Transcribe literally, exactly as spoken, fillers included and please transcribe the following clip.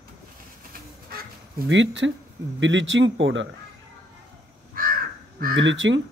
With bleaching powder, bleaching.